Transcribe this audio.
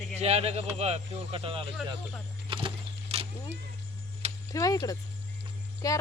चहा नका बाबा, पिऊन कटाळा आला चहा. ठेवा इकडंच.